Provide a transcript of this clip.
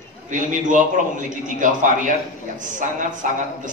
Realme 2 Pro memiliki tiga varian yang sangat-sangat.